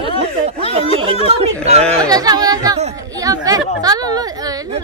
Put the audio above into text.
Ib ob peb, txhob luag luag.